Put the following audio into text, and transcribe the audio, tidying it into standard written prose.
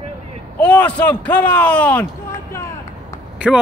Awesome, come on! Come on.